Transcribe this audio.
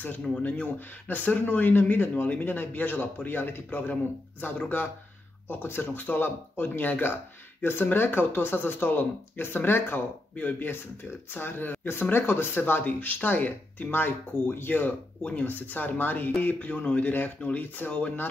Srnuo na nju, na Srnu i na Miljanu, ali Miljana je bježala po reality programu Zadruga oko crnog stola od njega. Jel sam rekao to sad za stolom? Jel sam rekao, bio je bijesan Filip Car, jel sam rekao da se vadi? Šta je ti majku J, unio se car Mariji i pljunuo je direktno u lice. Ovo je